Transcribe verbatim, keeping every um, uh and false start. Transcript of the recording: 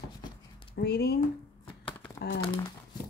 reading. Um,